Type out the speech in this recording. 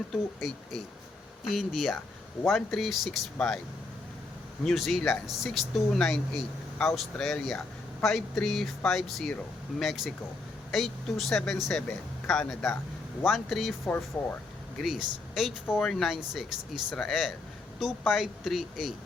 288, India 1365, New Zealand 6298, Australia 5350, Mexico 8277, Canada 1344, Greece 8496, Israel 2538.